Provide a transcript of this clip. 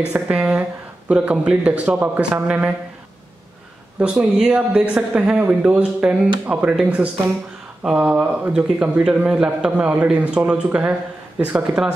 देख सकते हैं पूरा कंप्लीट डेस्कटॉप आपके सामने में। दोस्तों ये आप देख सकते हैं Windows 10 operating system जो कि कंप्यूटर में, लैपटॉप में ऑलरेडी इंस्टॉल हो चुका है। इसका कितना